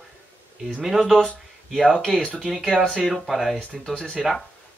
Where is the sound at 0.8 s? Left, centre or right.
Centre.